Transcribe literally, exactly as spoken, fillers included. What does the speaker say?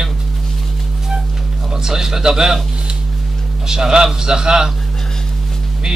אבל צריך לדבר. מה שהרב זכה.